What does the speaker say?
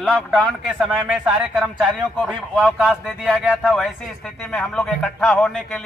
Lockdown के समय में सारे कर्मचारियों को भी अवकाश दे दिया गया था। वैसी स्थिति में हम लोग इकट्ठा होने के लिए।